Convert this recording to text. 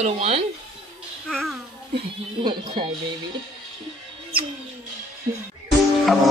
Little one? You wanna cry, baby.